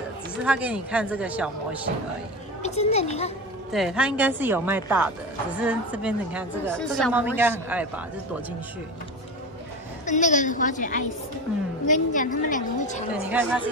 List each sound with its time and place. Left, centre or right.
0.4 s a woman's voice: centre
2.6 s a woman's voice: centre
3.7 s a woman's voice: centre
10.0 s a woman's voice: left
13.1 s a woman's voice: centre